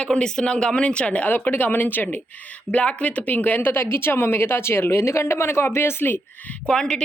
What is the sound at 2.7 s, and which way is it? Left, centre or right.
Speech, left.